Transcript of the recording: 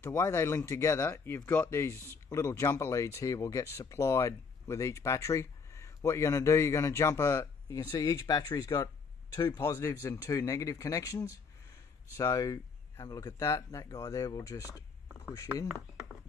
The way they link together, you've got these little jumper leads here will get supplied with each battery. What you're going to do, you're going to jumper, you can see each battery's got two positives and two negative connections. So have a look at that. That guy there will just push in.